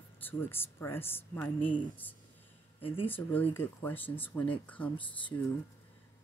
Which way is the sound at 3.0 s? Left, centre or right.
Centre.